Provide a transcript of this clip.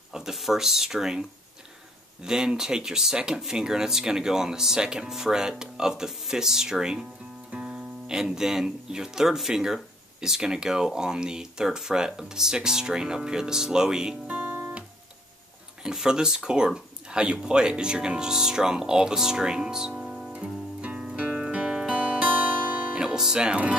of the first string. Then take your second finger and it's going to go on the second fret of the fifth string. And then your third finger is going to go on the third fret of the sixth string up here, this low E. And for this chord, how you play it is you're going to just strum all the strings, and it will sound.